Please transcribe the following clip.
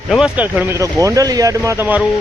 નમસ્કાર ખેડૂત મિત્રો, ગોંડલ યાર્ડમાં તમારું